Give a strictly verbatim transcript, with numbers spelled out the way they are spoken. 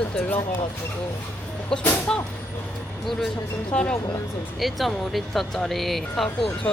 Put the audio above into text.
들러가가지고 먹고 싶어서 물을 조금 사려고요. 일 점 오 리터짜리 사고. 저.